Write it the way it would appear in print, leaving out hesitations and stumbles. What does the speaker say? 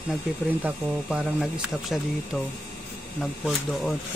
Nagpiprint ako, parang nag-stop siya dito, nag-fold doon.